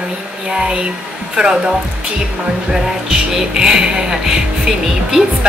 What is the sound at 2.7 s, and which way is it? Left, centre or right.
Speech, centre.